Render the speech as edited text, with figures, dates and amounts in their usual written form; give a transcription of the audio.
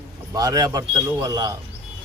భార్యాభర్తలు వాళ్ళ.